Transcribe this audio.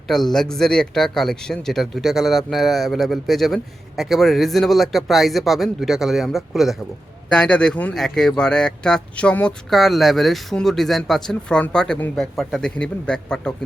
একটা লাক্সারি একটা কালেকশন, যেটার দুইটা কালার আপনারা অ্যাভেলেবেল পেয়ে যাবেন, একেবারে রিজনেবল একটা প্রাইসে পাবেন। দুইটা কালারই আমরা খুলে দেখাবো। ডিজাইনটা দেখুন, একেবারে একটা চমৎকার লেভেলের সুন্দর ডিজাইন পাচ্ছেন। ফ্রন্ট পার্ট এবং ব্যাক পার্টটা দেখে নেবেন, ব্যাক পার্টটাও।